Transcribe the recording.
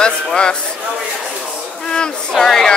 That's worse. I'm sorry, guys.